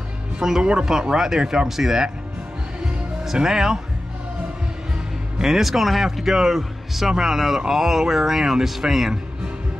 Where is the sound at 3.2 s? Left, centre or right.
Centre.